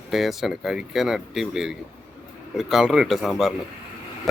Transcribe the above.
ടേസ്റ്റാണ്, കഴിക്കാൻ അടിപൊളിയായിരിക്കും. ഒരു കളർ കിട്ടും സാമ്പാറിന്.